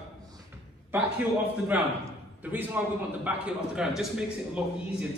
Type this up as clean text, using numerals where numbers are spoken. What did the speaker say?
Back heel off the ground. The reason why we want the back heel off the ground just makes it a lot easier.